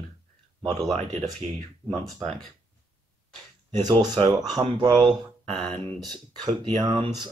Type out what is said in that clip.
model that I did a few months back. There's also Humbrol and Coat the Arms.